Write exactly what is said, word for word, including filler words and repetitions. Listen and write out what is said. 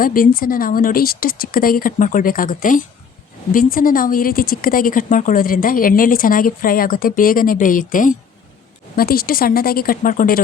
ಬೀನ್ಸನ್ನು ನಾವು ನೋಡಿ ಇಷ್ಟು ಚಿಕ್ಕದಾಗಿ ಕಟ್ ಮಾಡ್ಕೊಳ್ಬೇಕಾಗುತ್ತೆ. ಬೀನ್ಸನ್ನು ನಾವು ಈ ರೀತಿ ಚಿಕ್ಕದಾಗಿ ಕಟ್ ಮಾಡ್ಕೊಳ್ಳೋದ್ರಿಂದ ಎಣ್ಣೆಯಲ್ಲಿ ಚೆನ್ನಾಗಿ ಫ್ರೈ ಆಗುತ್ತೆ, ಬೇಗನೆ ಬೇಯುತ್ತೆ. ಮತ್ತು ಇಷ್ಟು ಸಣ್ಣದಾಗಿ ಕಟ್ ಮಾಡ್ಕೊಂಡಿರೋ.